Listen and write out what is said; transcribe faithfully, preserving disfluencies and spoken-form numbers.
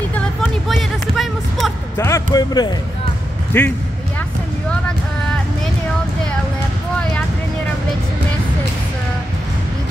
Telefoni, bolje da se bavimo sportom. Tako je, bre. Ti? Ja sam Jovan, e, meni je ovde lepo, ja treniram već mesec.